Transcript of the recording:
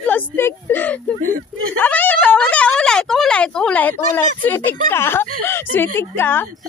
Plastic. Abay, ulit, ulit, ulit, ulit. Sweetik ka. Sweetik ka.